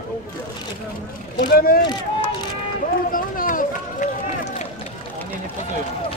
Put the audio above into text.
Możemy? Oni nie pozują.